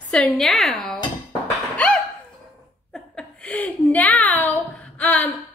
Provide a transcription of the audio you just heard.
So now,